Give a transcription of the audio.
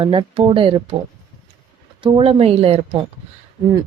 நட்போடு இருப்போம், தோழமையில் இருப்போம்.